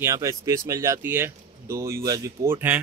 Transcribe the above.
यहाँ पे स्पेस मिल जाती है, दो USB port हैं।